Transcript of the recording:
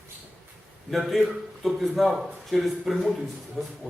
Для тих, хто пізнав через премудрість Господня.